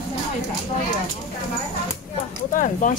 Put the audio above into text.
可以揀多樣。哇！好多人幫。